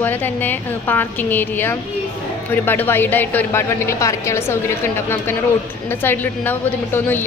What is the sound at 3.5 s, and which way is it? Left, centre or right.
A woman's voice, left.